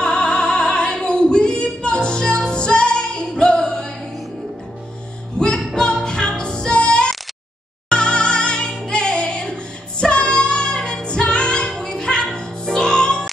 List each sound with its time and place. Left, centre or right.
0.0 s opera: centre
5.4 s music: centre
11.7 s music: centre